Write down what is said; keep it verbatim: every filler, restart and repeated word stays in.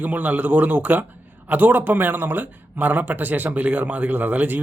നല്ലതുപോലെ നോക്കുക. അതോടൊപ്പം വേണം നമ്മൾ മരണപ്പെട്ട ശേഷം ബലികർമാദികൾ നടത്തുക. അല്ലെങ്കിൽ.